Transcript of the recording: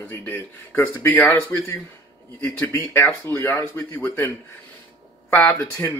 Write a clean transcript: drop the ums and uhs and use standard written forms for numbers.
He did. Because to be honest with you, to be absolutely honest with you, within 5 to 10